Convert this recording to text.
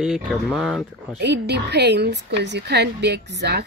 Week, a month? It depends, because you can't be exact.